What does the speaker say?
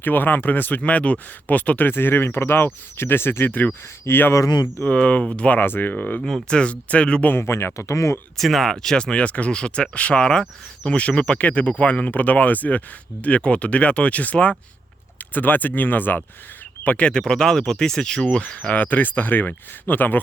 Кілограм принесуть меду, по 130 гривень продав чи 10 літрів, і я верну в два рази. Ну, це любому понятно. Тому ціна, чесно, я скажу, що це шара, тому що ми пакети буквально, ну, продавали з якого то 9 числа, це 20 днів назад. Пакети продали по 1300 гривень. Ну, там.